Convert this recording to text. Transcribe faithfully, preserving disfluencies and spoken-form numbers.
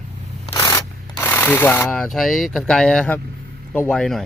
ดีกว่าใช้กรรไกรนะครับ ก็ไวหน่อย